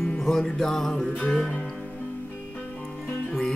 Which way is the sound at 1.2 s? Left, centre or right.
Centre.